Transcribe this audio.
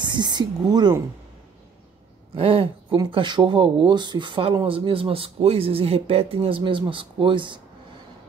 Se seguram, né, como cachorro ao osso e falam as mesmas coisas e repetem as mesmas coisas.